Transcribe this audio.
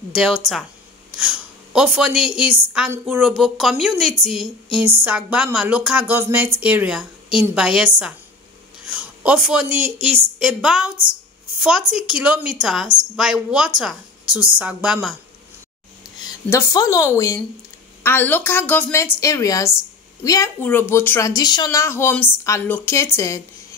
Delta. Ofoni is an Urhobo community in Sagbama Local Government Area in Bayelsa. Ofoni is about 40 kilometers by water to Sagbama. The following are local government areas where Urhobo traditional homes are located.